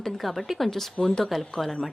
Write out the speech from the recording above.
ఉంటుంది కాబట్టి కొంచెం స్పూన్తో కలుపుకోవాలన్నమాట.